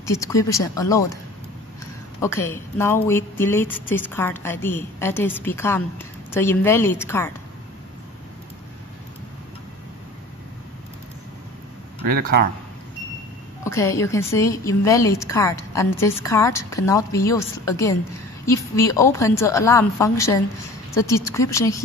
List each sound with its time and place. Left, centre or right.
0.0 s a woman's voice: centre
2.2 s a woman's voice: centre
12.1 s speech: right
13.7 s a woman's voice: centre